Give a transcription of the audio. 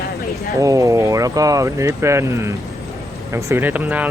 โอ้ แล้วก็นี้เป็น หนังสือในตำนาน